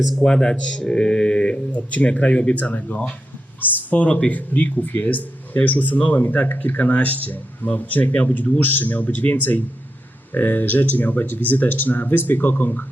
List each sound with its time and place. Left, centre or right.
0.2 s speech: centre; by 12.8 s left